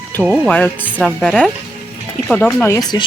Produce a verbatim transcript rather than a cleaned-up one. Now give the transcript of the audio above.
Tu Wild Strawberry i podobno jest jeszcze.